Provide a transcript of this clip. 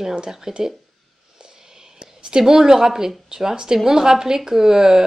Je l'ai interprété. C'était bon de le rappeler, tu vois. C'était bon de rappeler que.